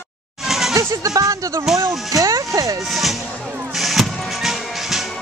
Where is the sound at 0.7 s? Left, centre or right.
Right.